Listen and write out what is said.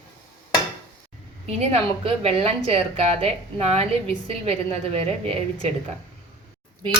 ഇനി നമുക്ക് വെള്ളം ചേർക്കാതെ 4 വിസിൽ വരുന്നത് വരെ വേവിച്ചെടുക്കാം.